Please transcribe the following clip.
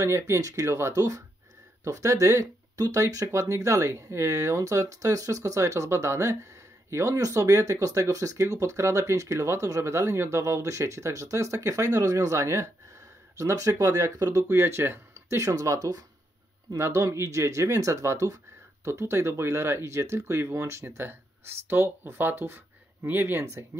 5 kW, to wtedy tutaj przekładnik dalej. To jest wszystko cały czas badane i on już sobie tylko z tego wszystkiego podkrada 5 kW, żeby dalej nie oddawał do sieci. Także to jest takie fajne rozwiązanie, że na przykład jak produkujecie 1000 W, na dom idzie 900 W, to tutaj do bojlera idzie tylko i wyłącznie te 100 W, nie więcej.